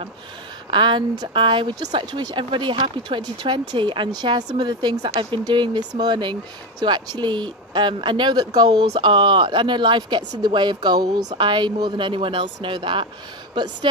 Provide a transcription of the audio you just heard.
And I would just like to wish everybody a happy 2020 and share some of the things that I've been doing this morning to actually, I know that goals are, I know life gets in the way of goals. I more than anyone else know that, but still.